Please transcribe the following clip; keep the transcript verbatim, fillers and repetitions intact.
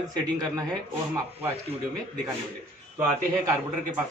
Setting करना है वो हम आपको आज की वीडियो में दिखाने वाले हैं। तो आते हैं कार्बोरेटर के पास।